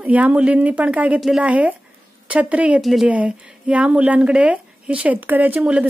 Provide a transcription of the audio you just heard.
या मुलींनी पण काय घेतलेलं आहे? छत्री घेतलेली आहे. या मुलांकडे, ही शेतकऱ्याची मुलं.